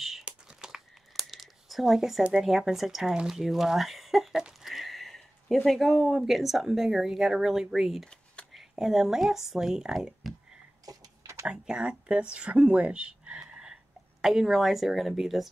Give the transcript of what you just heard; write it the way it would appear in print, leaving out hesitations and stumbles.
So like I said, that happens at times. You think, oh, I'm getting something bigger. You got to really read. And then lastly, I got this from Wish. I didn't realize they were going to be this